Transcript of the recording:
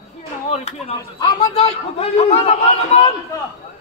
Aman dai! Aman, aman, aman!